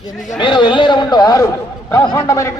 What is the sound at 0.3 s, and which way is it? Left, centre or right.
A man's voice, centre.